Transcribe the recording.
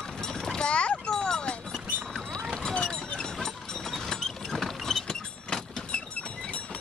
Bubbles.